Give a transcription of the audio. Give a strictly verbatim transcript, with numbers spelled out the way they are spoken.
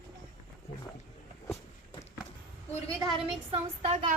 पूर्वी धार्मिक संस्था.